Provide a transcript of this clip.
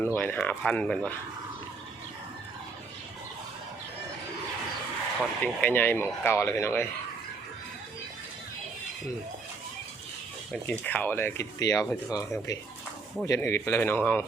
ໜ່ວຍ 5000 เพิ่นว่า ฮอดปิ้งไก่ใหญ่หม่องเก่าแล้วพี่น้องเอ้ย เพิ่นกินข้าวแล้วกินเตี๋ยวเพิ่นจะมาทางพี่ โอ้ จนอืดไปแล้วพี่น้องเฮา